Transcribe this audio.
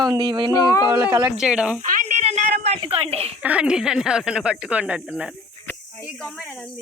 ఉంది ఇవన్నీ కలెక్ట్ చేయడం. ఆంటీ నన్ను ఎవరైనా పట్టుకోండి. ఆంటీ నన్ను ఎవరైనా పట్టుకోండి అంటున్నారు.